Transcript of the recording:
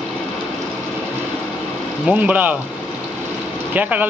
मूंग बड़ा क्या क्या।